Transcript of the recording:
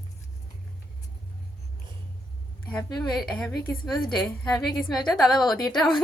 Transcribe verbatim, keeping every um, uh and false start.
Happy happy Christmas day, happy Christmas day দাদা বৌদি, এটা আমাদের।